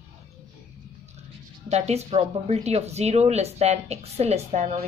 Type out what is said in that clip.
That is probability of 0 less than x less than or